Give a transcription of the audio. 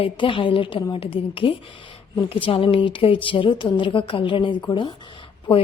అయితే హైలైట్ అనమాట. దీనికి మనకి చాలా నీట్గా ఇచ్చారు. తొందరగా కలర్ అనేది కూడా పోయే.